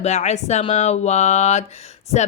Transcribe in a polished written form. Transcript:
சமாவாத்.